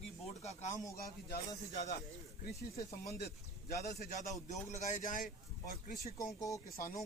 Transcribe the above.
Board का काम होगा कि ज़्यादा से ज़्यादा कृषि से संबंधित ज़्यादा से ज़्यादा उद्योग लगाए जाएं और कृषकों को, किसानों।